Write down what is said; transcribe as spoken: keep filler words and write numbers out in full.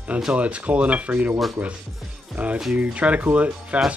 until it's cold enough for you to work with. Uh, if you try to cool it fast